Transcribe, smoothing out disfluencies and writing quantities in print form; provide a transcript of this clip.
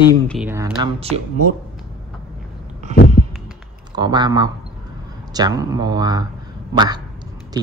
Sim thì là 5,1 triệu, có 3 màu trắng, màu bạc.